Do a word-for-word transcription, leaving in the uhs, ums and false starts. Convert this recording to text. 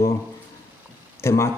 Temacie.